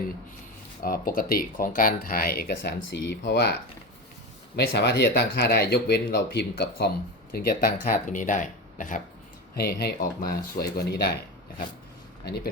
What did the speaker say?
ปกติของการถ่ายเอกสารสี เพราะว่า ไม่สามารถที่จะตั้งค่าได้ยกเว้นเราพิมพ์กับคอมถึงจะตั้งค่าตัวนี้ได้นะครับ ให้ออกมาสวยกว่านี้ได้นะครับ อันนี้เป็น